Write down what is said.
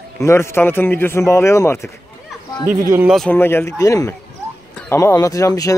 Nerf tanıtım videosunu bağlayalım artık. Bir videonun daha sonuna geldik diyelim mi? Ama anlatacağım bir şeyler.